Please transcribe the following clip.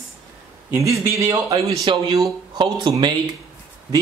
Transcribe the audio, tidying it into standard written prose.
In this video I will show you how to make